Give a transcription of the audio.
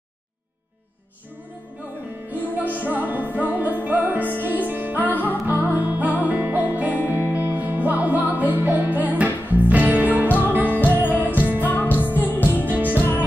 Should've known he was trouble from the first kiss. I had eyes open, why were they open? If you wanna hurt, stop standing the.